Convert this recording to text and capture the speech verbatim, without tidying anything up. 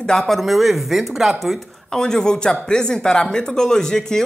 Para o meu evento gratuito, onde eu vou te apresentar a metodologia que eu